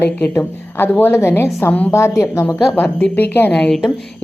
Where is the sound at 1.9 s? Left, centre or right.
Left.